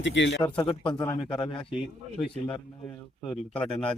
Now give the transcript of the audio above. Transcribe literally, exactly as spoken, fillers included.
केलेली. तर सगट पंचनामे करावे अशी तहसीलदार तलाट्यांना.